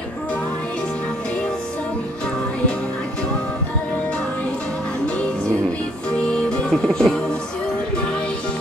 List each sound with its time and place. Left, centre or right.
6.3 s music: centre